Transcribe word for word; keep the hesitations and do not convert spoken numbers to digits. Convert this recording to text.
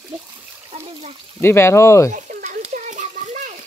Đi về thôi.